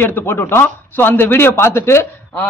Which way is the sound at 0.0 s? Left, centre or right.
Left.